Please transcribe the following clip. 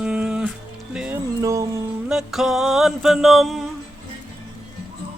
ลืมหนุ่มนครพนม